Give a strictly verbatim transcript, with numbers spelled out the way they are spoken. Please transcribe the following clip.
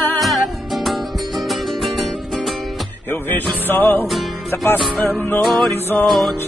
Eu vejo o sol se afastando no horizonte.